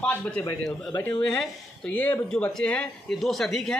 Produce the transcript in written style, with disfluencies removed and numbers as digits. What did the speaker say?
5 बच्चे बैठे हुए हैं। तो ये जो बच्चे हैं ये 2 से अधिक हैं।